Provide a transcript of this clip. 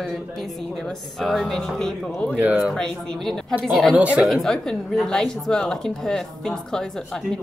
busy. There were so many people. It was crazy. We didn't know how busy. And everything's open really late as well. Like in Perth, things close at like midnight.